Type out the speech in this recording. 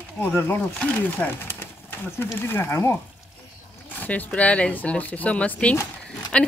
Oh, there's a lot of sweet inside. And the sweet is in. Sweets पुरा ल्याइदिएछ, so much thing. अनि।